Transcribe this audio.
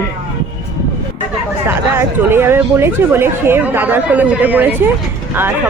দাদা চলে যাবে বলেছে বলে সে দাদার কোলে উঠে পড়েছে। আর।